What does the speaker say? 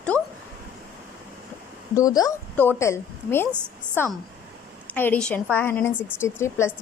To do the total, means sum, addition, 563 plus